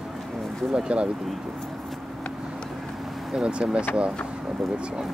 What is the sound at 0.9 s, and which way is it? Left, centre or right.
Speech, right.